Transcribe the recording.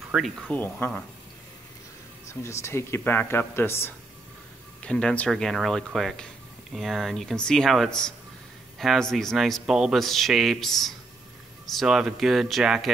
Pretty cool, huh? So let me just take you back up this condenser again really quick. And you can see how it's has these nice bulbous shapes. Still have a good jacket.